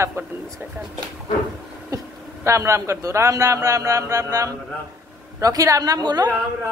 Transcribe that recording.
कर दूंगी इसका कान। राम राम कर दो, राम राम राम राम राम राम। रॉकी राम राम बोलो।